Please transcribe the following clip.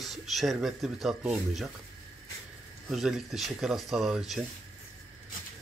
Şerbetli bir tatlı olmayacak. Özellikle şeker hastaları için.